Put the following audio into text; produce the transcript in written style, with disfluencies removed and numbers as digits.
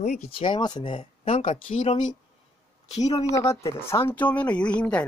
雰囲気違いますね。なんか黄色みがかってる。三丁目の夕日みたいな。